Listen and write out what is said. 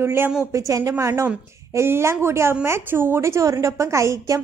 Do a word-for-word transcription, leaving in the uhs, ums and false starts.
ഉള്ളി ആ മൂപ്പിച്ചതിന്റെ മണവും എല്ലാം കൂടി ആകുമ്പോൾ ചൂട് ചോറിന്റെ ഒപ്പം കഴിക്കാൻ.